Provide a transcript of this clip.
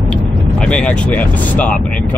I may actually have to stop and come.